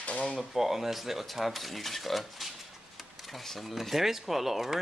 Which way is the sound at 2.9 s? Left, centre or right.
Centre.